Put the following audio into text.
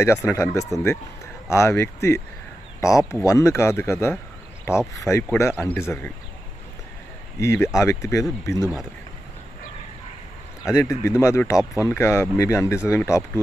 చేస్తున్నట్టు అనిపిస్తుంది. ఆ వ్యక్తి టాప్ 1 కాదు కదా, టాప్ 5 కూడా అన్డిజర్వింగ్. ఆ వ్యక్తి పేరు బిందు మాధవి. అదేంటి బిందు Madhavi top 1 maybe undeserving, top 2.